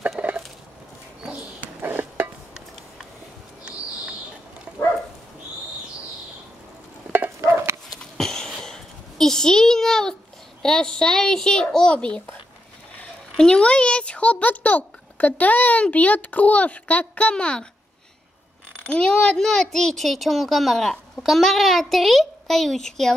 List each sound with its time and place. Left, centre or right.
0.2 s a sound: right
7.1 s stir: right
8.0 s a sound: centre
10.6 s a child's voice: centre
13.4 s a child's voice: centre
18.9 s a child's voice: centre